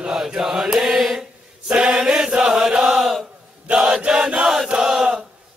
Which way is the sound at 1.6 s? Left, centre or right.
Right.